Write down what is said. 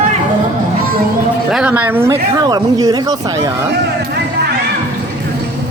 แล้วทำไมมึงไม่เข้าอ่ะ มึงยืนให้เขาใส่เหรอ?